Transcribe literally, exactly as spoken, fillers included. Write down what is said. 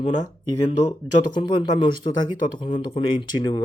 না। Even though যতক্ষণ পর্যন্ত আমি অসুস্থ থাকি ততক্ষণ পর্যন্ত কোনো এন্ট্রি নেব।